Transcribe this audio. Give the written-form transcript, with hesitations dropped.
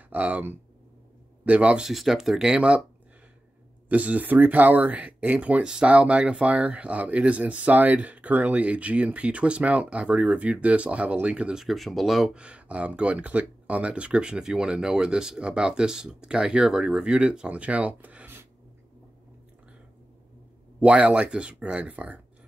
They've obviously stepped their game up. This is a 3-power Aimpoint style magnifier. It is inside currently a G&P twist mount. I've already reviewed this. I'll have a link in the description below. Go ahead and click on that description if you want to know about this guy here. I've already reviewed it. It's on the channel. Why I like this magnifier.